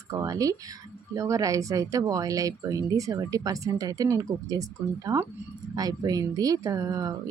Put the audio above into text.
కోవాలి. ఈలోగా రైస్ అయితే బాయిల్ అయిపోయింది. 70% అయితే నేను కుక్ చేసుకుంటా. అయిపోయింది.